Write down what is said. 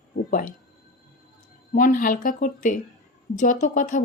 উপায়। মন হালকা করতে যত কথা।